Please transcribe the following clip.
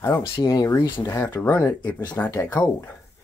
I don't see any reason to have to run it if it's not that cold.